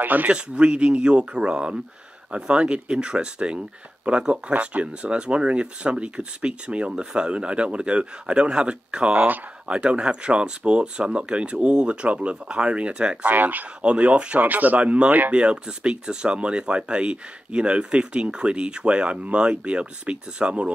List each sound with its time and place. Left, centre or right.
0.0 s speech: right
0.3 s speech: centre
13.3 s speech: right
13.8 s speech: right
14.5 s speech: right
14.8 s speech: right
15.3 s speech: right